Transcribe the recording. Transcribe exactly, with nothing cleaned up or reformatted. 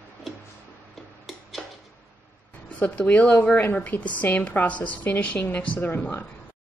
Flip the wheel over and repeat the same process, finishing next to the rim lock.